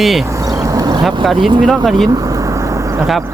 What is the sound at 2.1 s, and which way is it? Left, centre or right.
Vehicle, right.